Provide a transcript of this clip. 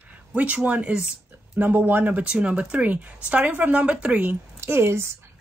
Which one is number 1, number 2, number 3? Starting from number 3 is